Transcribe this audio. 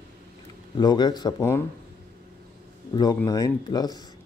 Log x upon log 9 plus.